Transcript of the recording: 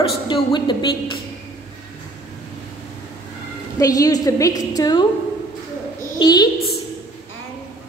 Birds do with the beak? They use the beak to eat. And.